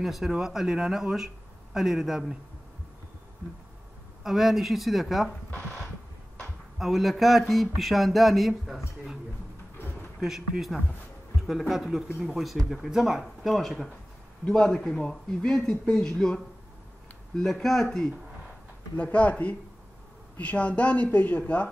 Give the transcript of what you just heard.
سەرەوە ئەلێرانە ئۆش ئەلێرە دابنێ. ئەویان ئیشی چی دەکا؟ ئەوە لە کاتی پیشاندانی پێویست ناکە، چونکە لە کاتی load کردن بخۆی save دەکەیت. جەماعەت تەماشەکە دووبار دەکەمەوە. Event ی page load لە کاتی پیشاندانی page ەکە.